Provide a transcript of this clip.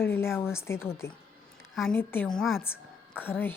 अवस्थेत होते. आणि तेव्हाच खरं.